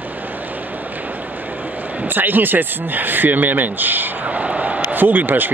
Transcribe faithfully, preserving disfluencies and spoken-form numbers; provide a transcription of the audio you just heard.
Zeichen setzen für mehr Mensch. Vogelperspektive.